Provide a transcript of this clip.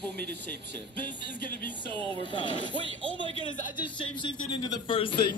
Me to shapeshift. This is gonna be so overpowered. Wait, oh my goodness, I just shapeshifted into the first thing.